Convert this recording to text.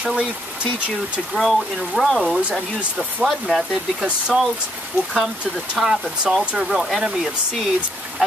Teach you to grow in rows and use the flood method because salts will come to the top, and salts are a real enemy of seeds.